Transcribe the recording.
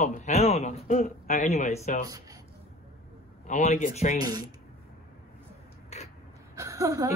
Hell no. Alright, anyway, so I want to get training.